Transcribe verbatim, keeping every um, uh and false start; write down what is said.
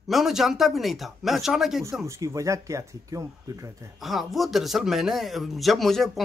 मैं उन्हें जानता भी नहीं था। मैं अचानक एकदम। उसकी वजह क्या थी, क्यों पीट रहे थे? हाँ, वो दरअसल मैंने जब मुझे।